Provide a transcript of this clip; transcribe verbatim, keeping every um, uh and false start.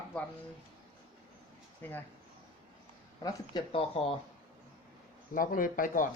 วัน นี่ไง วันสิบเจ็ดตค เราก็เลยไปก่อน